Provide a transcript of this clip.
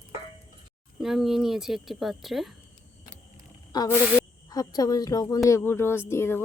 নামিয়ে নিয়েছি একটি পাত্রে। আবার হাফ চামচ লবণ, লেবুর রস দিয়ে দেবো।